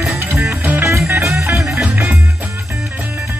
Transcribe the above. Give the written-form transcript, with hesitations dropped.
(no speech)